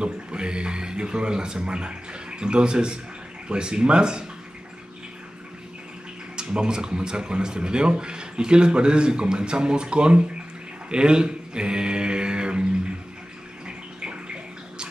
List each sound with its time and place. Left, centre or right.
0.0 s speech: right
6.3 s speech: right
13.7 s bathtub: right